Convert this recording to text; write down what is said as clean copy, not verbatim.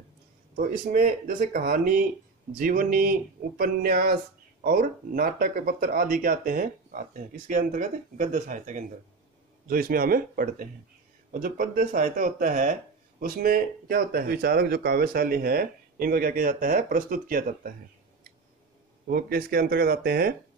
तो इसमें जैसे कहानी, जीवनी, उपन्यास और नाटक पत्र आदि क्या आते हैं, आते हैं किसके अंतर्गत? गद्य साहित्य के अंदर, जो इसमें हमें पढ़ते हैं। और जो पद्य साहित्य होता है उसमें क्या होता है, विचारक जो काव्यशाली हैं इनको क्या किया जाता है, प्रस्तुत किया जाता है। वो किसके अंतर्गत आते हैं?